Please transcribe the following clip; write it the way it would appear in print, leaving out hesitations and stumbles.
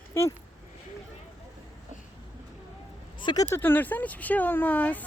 İn. Sıkı tutunursan hiçbir şey olmaz.